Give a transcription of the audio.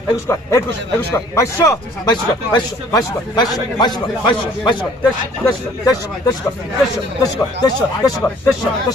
21 21 21 2200 2200 2200 2200 2200 2200 300 300 300 300 300 300 300 300।